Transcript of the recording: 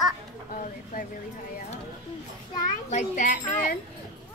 Oh, they fly really high up. Like Batman?